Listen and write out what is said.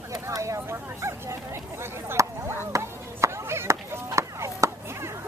Get my workers together. It's like,